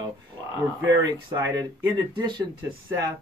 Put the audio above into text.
Wow. We're very excited. In addition to Seth,